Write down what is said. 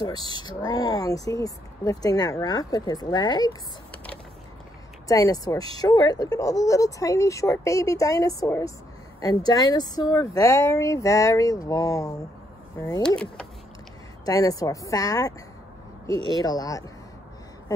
Strong. See, he's lifting that rock with his legs. Dinosaur short. Look at all the little tiny short baby dinosaurs. And dinosaur very, very long, right? Dinosaur fat. He ate a lot.